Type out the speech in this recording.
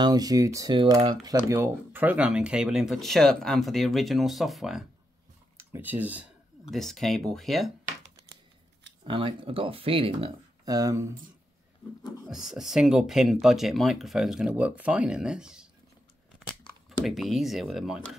Allows you to plug your programming cable in for Chirp and for the original software, which is this cable here. And I got a feeling that a single pin budget microphone is going to work fine in this. Probably be easier with a